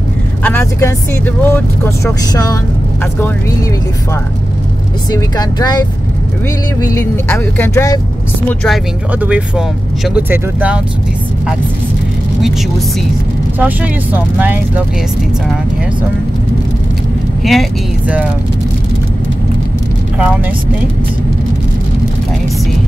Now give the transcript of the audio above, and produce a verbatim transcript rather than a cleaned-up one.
And as you can see, the road construction has gone really, really far. You see, we can drive really, really, I mean, we can drive smooth driving all the way from Sangotedo down to this axis, which you will see. So I'll show you some nice, lovely estates around here. So here is um, Crown Estate. Can you see?